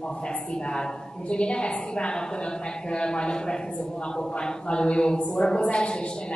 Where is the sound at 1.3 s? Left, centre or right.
Left.